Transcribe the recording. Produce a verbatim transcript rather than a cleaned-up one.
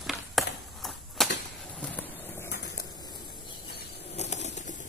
(no speech)